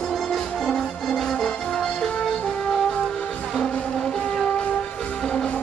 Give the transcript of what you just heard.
(no speech)